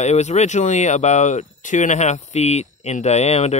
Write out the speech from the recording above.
It was originally about 2.5 feet in diameter.